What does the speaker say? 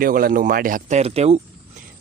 ವಿಡಿಯೋಗಳನ್ನು ಮಾಡಿ ಹಾಕ್ತಾ ಇರ್ತೇವೆ.